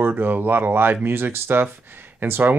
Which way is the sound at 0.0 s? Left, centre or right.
Right.